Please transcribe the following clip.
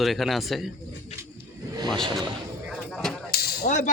এখানে আছে মাশাআল্লাহ।